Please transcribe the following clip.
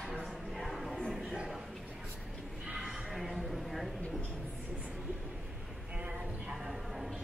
And they were married in 1860 and had a